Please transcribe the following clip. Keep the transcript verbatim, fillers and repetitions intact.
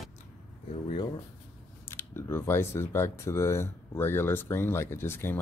Here we are. The device is back to the regular screen like it just came out.